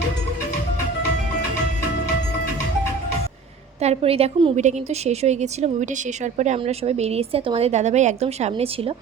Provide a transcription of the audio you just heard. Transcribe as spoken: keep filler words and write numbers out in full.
তারপরেই দেখো মুভিটা কিন্তু শেষ হয়ে গেছিলো। মুভিটা শেষ হওয়ার পরে আমরা সবাই বেরিয়ে এসেছি, আর তোমাদের দাদাভাই একদম সামনে ছিল।